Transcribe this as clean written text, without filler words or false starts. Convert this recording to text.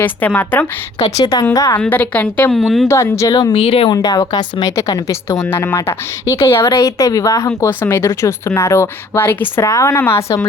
చేస్తే మాత్రం ఖచ్చితంగా అందరికంటే ముందు అంజలో మీరే ఉండే అవకాశం అయితే కనిపిస్తూ ఉందన్నమాట. ఇక ఎవరైతే వివాహం కోసం ఎదురు చూస్తున్నారో వారికి శ్రావణ మాసంలో.